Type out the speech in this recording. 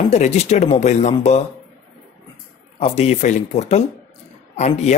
And the registered mobile number of the eFiling portal and